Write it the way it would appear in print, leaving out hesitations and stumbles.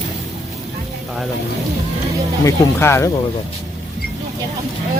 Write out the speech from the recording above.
ตายแล้วมันไม่คุ้มค่าเลยบอกไปบอก ลูกจะทำ